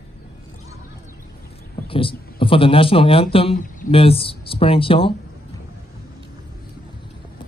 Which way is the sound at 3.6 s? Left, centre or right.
Left.